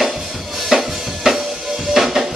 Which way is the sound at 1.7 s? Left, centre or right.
Centre.